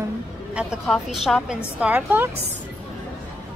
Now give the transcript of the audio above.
At the coffee shop in Starbucks.